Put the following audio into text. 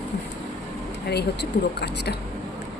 আর এই হচ্ছে পুরো কাজটা।